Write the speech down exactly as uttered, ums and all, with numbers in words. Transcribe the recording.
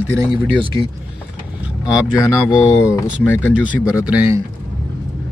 मिलती रहेंगी वीडियोस की। आप जो है ना वो उसमें कंजूसी बरत रहे हैं।